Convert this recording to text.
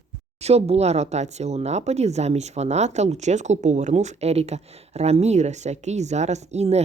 Щоб була ротація у нападі, замість Ваната Луческу повернув Еріка Раміреса, який зараз і не